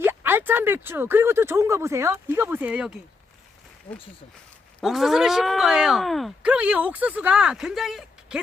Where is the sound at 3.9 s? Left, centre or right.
Left.